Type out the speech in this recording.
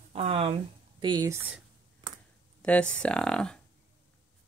This.